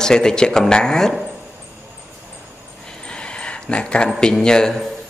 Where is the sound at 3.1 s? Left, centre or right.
Left.